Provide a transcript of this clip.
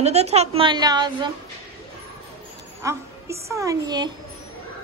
Bunu da takman lazım. Ah, bir saniye.